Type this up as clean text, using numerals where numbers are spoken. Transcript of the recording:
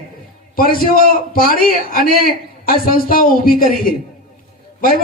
પરસેવો પાડી અને આ સંસ્થાઓ ઊભી કરી છે. ભાઈ.